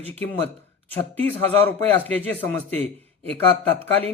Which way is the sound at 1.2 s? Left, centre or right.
Centre.